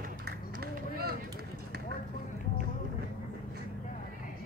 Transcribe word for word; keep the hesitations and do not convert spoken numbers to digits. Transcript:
The rule is, hard punch ball only, and you can shoot back.